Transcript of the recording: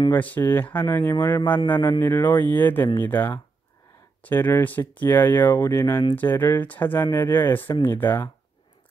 것이 하느님을 만나는 일로 이해됩니다. 죄를 씻기 위하여 우리는 죄를 찾아내려 애씁니다.